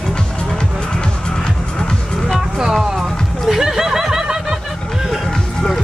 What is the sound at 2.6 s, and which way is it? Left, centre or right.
Music, centre.